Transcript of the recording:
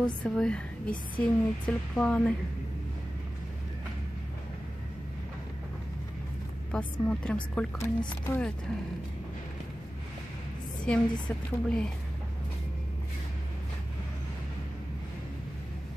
Розовые весенние тюльпаны. Посмотрим, сколько они стоят. 70 рублей.